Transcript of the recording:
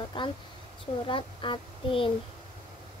Surat At-Tin.